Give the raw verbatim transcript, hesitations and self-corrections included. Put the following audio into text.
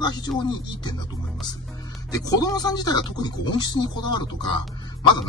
が非常にいい点だと思います。で、子供さん自体は特にこう音質にこだわるとか、まだ